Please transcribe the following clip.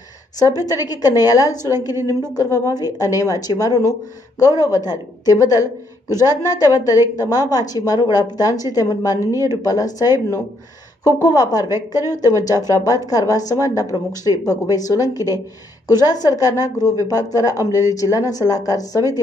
સભ્ય તરીકે કનૈયાલાલ સોલંકીની નિમણૂક કરવામાં આવી અને માછીમારોનું ગૌરવ વધાર્યું. તે બદલ ગુજરાતના તેમજ દરેક તમામ માછીમારો વડાપ્રધાનશ્રી તેમજ માનનીય રૂપાલા સાહેબનો ખૂબ ખૂબ આભાર વ્યક્ત કર્યો. તેમજ જાફરાબાદ ખારવા સમાજના પ્રમુખ શ્રી ભગુભાઈ સોલંકીને ગુજરાત સરકારના ગૃહ વિભાગ દ્વારા અમરેલી જિલ્લાના સલાહકાર સમિતિ.